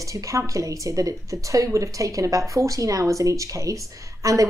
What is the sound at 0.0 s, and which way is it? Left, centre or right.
A woman's voice, right.